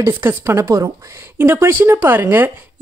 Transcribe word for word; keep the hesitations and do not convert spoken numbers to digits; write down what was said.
Discuss பண்ண போகிறோம். இந்த கொஷினை பாருங்கள்.